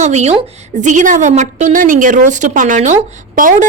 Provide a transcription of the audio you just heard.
ஜீராவை மட்டும்தான் நீங்கள் ரோஸ்ட் பண்ணணும். பவுடர்.